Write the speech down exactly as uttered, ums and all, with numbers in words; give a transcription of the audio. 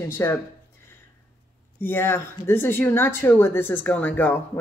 Yeah, this is you not sure where this is gonna go.